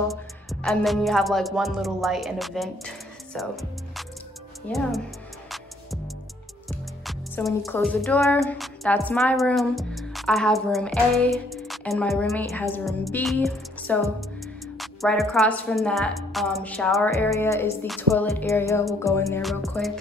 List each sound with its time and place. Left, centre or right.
0.1 s a woman's voice: centre
4.6 s a woman's voice: centre
6.7 s music: centre
14.8 s a woman's voice: centre